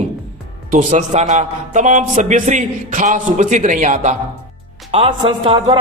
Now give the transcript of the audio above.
તો સંસ્થાના તમામ સભ્યશ્રી ખાસ ઉપસ્થિત રહ્યા હતા. આ સંસ્થા દ્વારા.